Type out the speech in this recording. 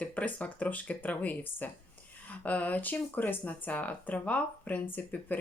Присмак трошки трави і все. Чим корисна ця трава, в принципі,